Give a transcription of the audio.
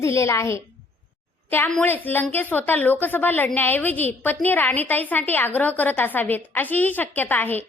दिलेला आहे. त्यामुळेच लंके स्वतः लोकसभा लढण्याऐवजी पत्नी राणीताईसाठी आग्रह करत असावेत, अशीही शक्यता आहे.